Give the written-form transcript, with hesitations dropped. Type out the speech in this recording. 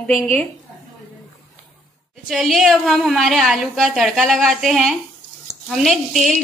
देंगे। तो चलिए अब हम हमारे आलू का तड़का लगाते हैं। हमने तेल।